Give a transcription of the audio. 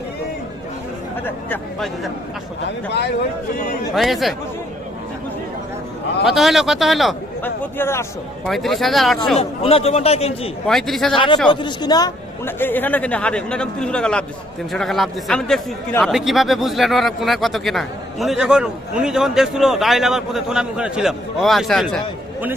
আচ্ছা, যা, ভাই, যা, 800, যা, যা। হয়ে গেছে? কত হলো, কত হলো? ভাই, 35,800। 35,800। ওনার জবানটাই কিনছি। 35,800। 35.5 কিনা, এখানে কিনা হাটে, উনাকে আমি 300 টাকা লাভ দিচ্ছি। 300 টাকা লাভ দিচ্ছে। আমি দেখছি কিনা। আপনি কিভাবে বুঝলেন ওরা কোনায় কত কেনা? উনি যখন দেখছিল গাড়ি লাগার পথে, তখন আমি ওখানে ছিলাম। ও আচ্ছা আচ্ছা। উনি।